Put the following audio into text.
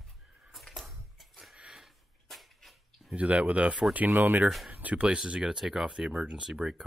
You do that with a 14 millimeter. Two places you got to take off the emergency brake.